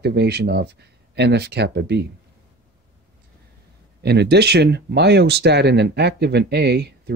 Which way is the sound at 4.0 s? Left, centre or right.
Right.